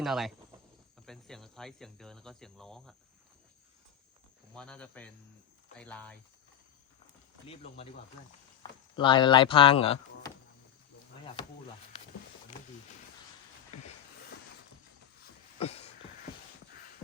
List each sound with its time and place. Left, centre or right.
0.0 s speech: centre
4.5 s speech: centre
7.4 s speech: centre
9.0 s speech: centre
15.5 s a sound: centre